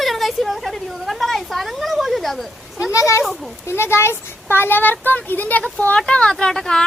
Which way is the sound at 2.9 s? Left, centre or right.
Left.